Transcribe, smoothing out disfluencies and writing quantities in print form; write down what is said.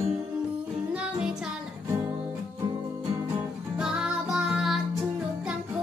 Name chalako. Baba.